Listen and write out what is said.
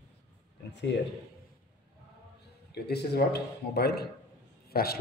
You can see here. Okay, this is what mobile flashlight.